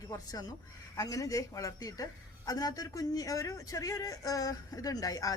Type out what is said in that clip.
കുറച്ച് തന്നു. അങ്ങനെ ഇതേ വളർത്തിയിട്ട് അതിനകത്തൊരു ഒരു ചെറിയൊരു ഇതുണ്ടായി.